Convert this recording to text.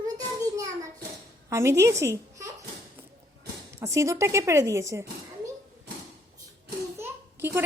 আমি দিয়েছি? আর সিঁদুরটা কে পেরে দিয়েছে? কি করে?